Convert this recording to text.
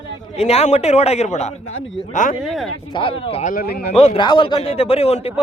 ಇನ್ ಯಾವ ಮಟ್ಟಿ ರೋಡ್ ಆಗಿರ್ಬೇಡ. ಗ್ರಾವಲ್ ಕಾಣ್ತೈತೆ, ಬರೀ ಒಂದು ಟಿಪ್ಪ.